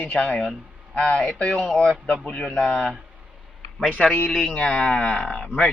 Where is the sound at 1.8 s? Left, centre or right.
Centre.